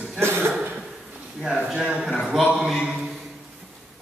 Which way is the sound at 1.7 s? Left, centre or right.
Right.